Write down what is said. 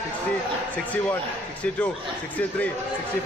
60, 61, 62, 63, 64.